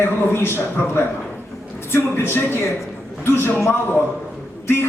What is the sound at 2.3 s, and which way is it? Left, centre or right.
A man's voice, left.